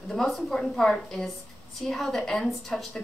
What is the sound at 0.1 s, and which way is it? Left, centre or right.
Speech, centre.